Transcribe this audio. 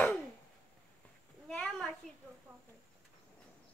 Now my shoes will fall.